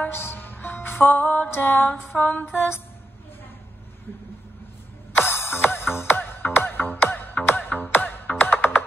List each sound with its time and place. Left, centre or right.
0.1 s music: left
5.1 s music: left